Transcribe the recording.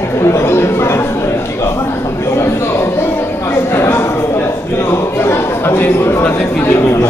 사진 기준으로.